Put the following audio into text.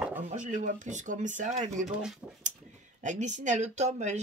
Moi, je les vois plus comme ça, mais bon. La glycine, elle tombe.